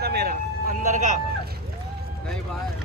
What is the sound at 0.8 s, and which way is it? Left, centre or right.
Speech, right.